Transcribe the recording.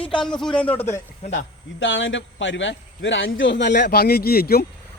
ഈ കാണുന്ന സൂര്യൻ തോട്ടത്തില് കണ്ടാ, ഇതാണ് എന്റെ പരുവ. ഇതൊരു 5 ദിവസം നല്ല ഭംഗിക്ക് നിൽക്കും.